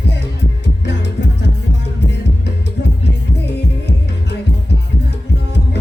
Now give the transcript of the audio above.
ดังพระจันทร์วันเพ็ญเพราะเพลงนี้ไอ้ขอฝากฮักน้อง